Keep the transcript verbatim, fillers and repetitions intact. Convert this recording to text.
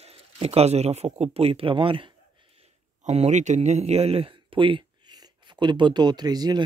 Necazuri, au făcut pui prea mari, au murit în ele, pui, au făcut după două, trei zile.